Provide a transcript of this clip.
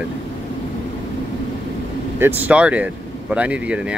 It started, but I need to get an